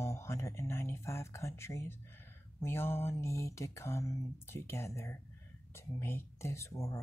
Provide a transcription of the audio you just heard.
All 195 countries, we all need to come together to make this world.